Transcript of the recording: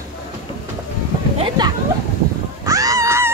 Eita!